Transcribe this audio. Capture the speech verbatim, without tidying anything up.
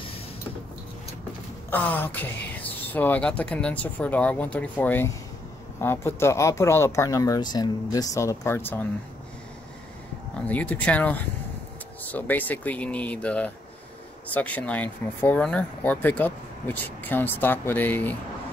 Uh, okay, so I got the condenser for the R one thirty-four A. I'll put the I'll put all the part numbers and list all the parts on on the YouTube channel. So basically, you need the suction line from a four runner or pickup, which comes stock with a